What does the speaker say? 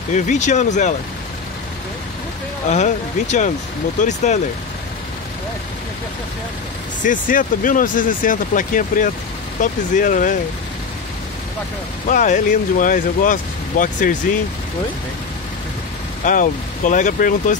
Tem 20 anos ela. Aham, 20 anos. Motor Standard. É, aqui é 60. 60, 1960, plaquinha preta. Topzera, né? Bacana. Ah, é lindo demais, eu gosto. Boxerzinho. Oi? Ah, o colega perguntou se